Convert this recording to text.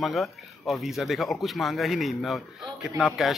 मांगा और वीज़ा देखा और कुछ मांगा ही नहीं ना कितना आप कैश।